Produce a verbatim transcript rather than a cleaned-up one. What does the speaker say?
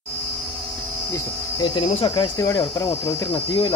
Listo. Eh, tenemos acá este variador para motor alternativo de la